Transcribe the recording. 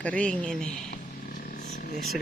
Kering ini. Sudah.